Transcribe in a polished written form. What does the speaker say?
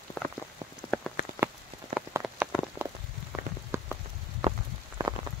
(no speech)